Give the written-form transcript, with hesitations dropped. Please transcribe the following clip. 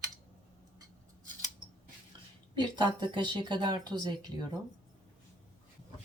Bir tatlı kaşığı kadar tuz ekliyorum.